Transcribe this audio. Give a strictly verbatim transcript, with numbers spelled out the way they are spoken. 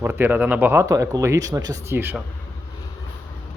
Квартира та набагато екологічно чистіша.